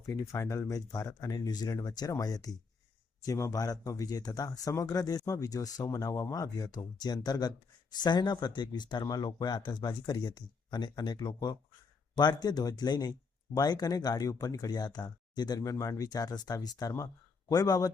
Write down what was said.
ટ્રોફીની final match Bharat અને New Zealand વચ્ચે રમાઈ હતી, જેમાં ભારતનો વિજય થતાં સમગ્ર દેશમાં વિજયોત્સવ મનાવવામાં આવ્યો હતો. જે અંતર્ગત શહેરના પ્રત્યેક વિસ્તારમાં લોકોએ આતશબાજી કરી હતી અને અનેક લોકો ભારતીય ધ્વજ લઈને બાઇક અને ગાડી ઉપર નીકળ્યા હતા. જે દરમિયાન માંડવી ચાર રસ્તા વિસ્તારમાં કોઈ બાબત.